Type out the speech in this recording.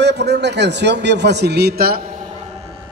Voy a poner una canción bien facilita.